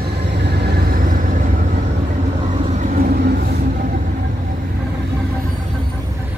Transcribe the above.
(no speech)